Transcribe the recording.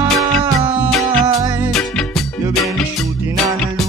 You've been shooting and